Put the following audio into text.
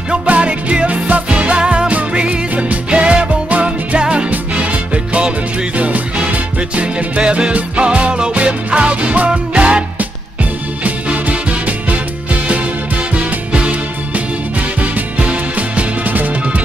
Nobody gives us a rhyme or reason. Everyone down, they call it treason. With chicken feathers all without one nut.